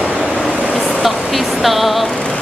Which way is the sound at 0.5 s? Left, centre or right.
Right.